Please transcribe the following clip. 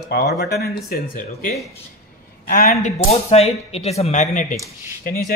Power button and the sensor, okay? And the both side it is a magnetic. Can you check?